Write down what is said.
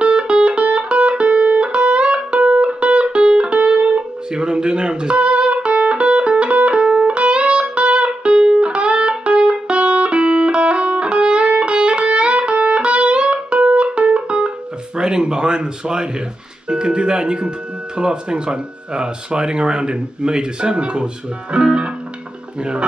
See what I'm doing there? I'm just fretting behind the slide here. You can do that, and you can pull off things like sliding around in major 7 chords for, you know.